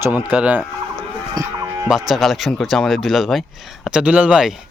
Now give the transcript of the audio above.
চমৎকার বাচ্চা কালেকশন করছে আমাদের দুলাল ভাই। আচ্ছা দুলাল ভাই।